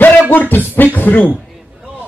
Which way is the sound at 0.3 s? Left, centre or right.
Left.